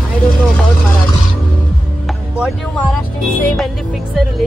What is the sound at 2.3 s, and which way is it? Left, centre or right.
Speech, centre.